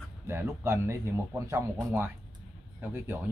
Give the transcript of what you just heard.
Để lúc cần đấy thì một con trong một con ngoài, theo cái kiểu.